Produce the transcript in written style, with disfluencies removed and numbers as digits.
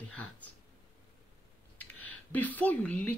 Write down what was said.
The heart. Before you lick.